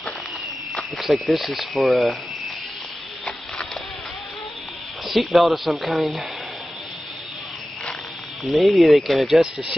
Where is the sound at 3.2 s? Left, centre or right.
Centre.